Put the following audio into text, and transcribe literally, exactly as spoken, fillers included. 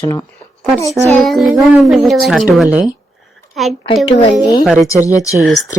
పరిచారకులుగా ఉండవచ్చు. అటువలే అటువలే పరిచర్య చేయు స్త్రీ.